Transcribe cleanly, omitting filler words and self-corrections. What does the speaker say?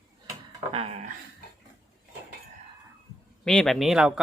มีดแบบนี้เราก็